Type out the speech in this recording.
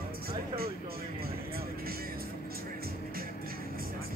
I totally don't even want to hang out with you.